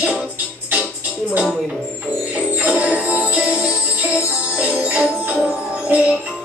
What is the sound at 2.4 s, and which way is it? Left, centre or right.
Music, right.